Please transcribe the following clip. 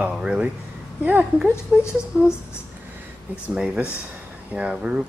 Oh, really? Yeah, congratulations, Moses. Thanks, Mavis. Yeah, we're